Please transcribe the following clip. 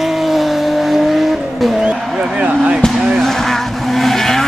Mira, mira, ahí, mira, mira.